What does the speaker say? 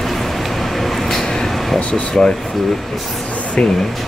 So slice thin.